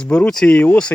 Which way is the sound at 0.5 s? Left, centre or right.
Centre.